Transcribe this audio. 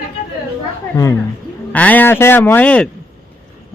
અહીંયા છે મોહિત.